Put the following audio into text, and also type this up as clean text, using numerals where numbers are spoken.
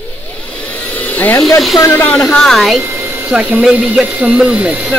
I am going to turn it on high so I can maybe get some movement.